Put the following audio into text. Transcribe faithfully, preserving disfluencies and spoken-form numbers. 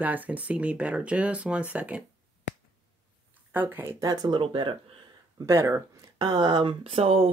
Guys can see me better. Just one second. Okay, that's a little better. Better. Um, so.